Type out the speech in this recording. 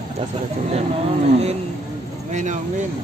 Đa số là chim lên. Nó lên, ngày nào cũng lên.